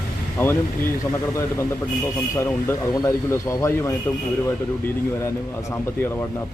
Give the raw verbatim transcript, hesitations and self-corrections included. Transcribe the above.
അവനും ഈ സ്വർണ്ണക്കടത്തുമായിട്ട് ബന്ധപ്പെട്ട് എന്തോ സംസാരമുണ്ട്. അതുകൊണ്ടായിരിക്കുമല്ലോ സ്വാഭാവികമായിട്ടും ഇവരുമായിട്ടൊരു ഡീലിംഗ് വരാനും ആ സാമ്പത്തിക ഇടപാടിനകത്ത്.